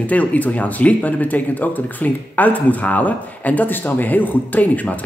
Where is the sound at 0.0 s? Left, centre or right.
Left.